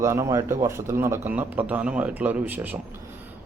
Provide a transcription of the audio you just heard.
പ്രധാനമായിട്ട് വർഷത്തിൽ നടക്കുന്ന പ്രധാനമായിട്ടുള്ള ഒരു വിശേഷം.